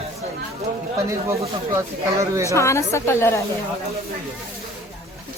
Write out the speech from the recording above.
हे पनीर बघू शकतो, असे कलर वेगळा. छान असा कलर आहे हा बघा.